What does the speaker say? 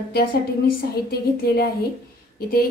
त्यासाठी मी साहित्य घेतलेले आहे. इथे.